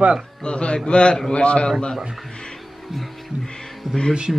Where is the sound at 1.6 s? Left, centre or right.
Left.